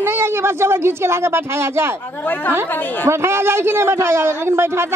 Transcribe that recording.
नहीं है कि बच्चों को खींच के लाके बैठाया जाए, बैठाया जाए कि नहीं बैठाया जाए, लेकिन बैठाता।